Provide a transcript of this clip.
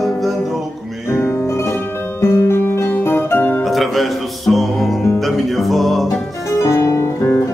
Andou comigo através do som da minha voz.